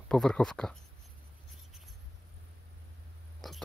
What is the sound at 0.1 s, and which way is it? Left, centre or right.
Speech, centre.